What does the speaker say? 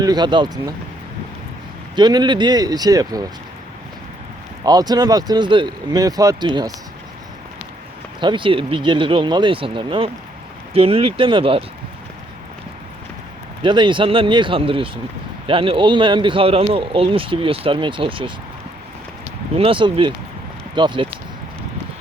Adı altında. Gönüllü diye şey yapıyorlar. Altına baktığınızda menfaat dünyası. Tabii ki bir geliri olmalı insanların ama gönüllülük deme bari. Ya da insanlar niye kandırıyorsun? Yani olmayan bir kavramı olmuş gibi göstermeye çalışıyorsun. Bu nasıl bir gaflet?